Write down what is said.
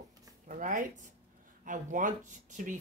All right? I want to be